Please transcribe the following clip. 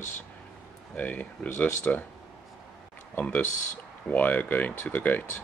A resistor on this wire going to the gate.